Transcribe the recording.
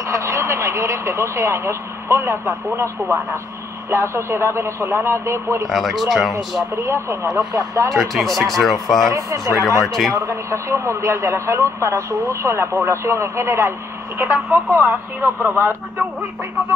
De mayores de 12 años con las vacunas cubanas. La Sociedad Venezolana de Puericultura y Pediatría señaló que Abdala 13605 Radio Martí. De la Organización Mundial de la Salud para su uso en la población en general y que tampoco ha sido probado.